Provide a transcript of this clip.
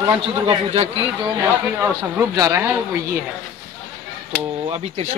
पूर्वांचल दुर्गा पूजा की जो माँ की स्वरूप जा रहा है वो ये है। तो अभी त्रिशूल।